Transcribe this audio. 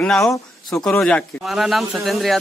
करना हो सो करो जाके। हमारा नाम सत्येंद्र।